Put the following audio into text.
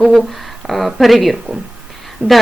Перевірку.